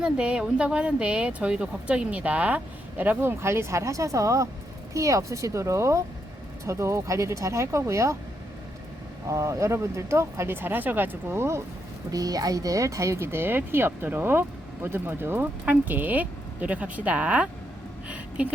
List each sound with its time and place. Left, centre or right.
0.0 s speech: centre; by 8.1 s right
9.2 s speech: right
12.1 s speech: right; by 17.5 s centre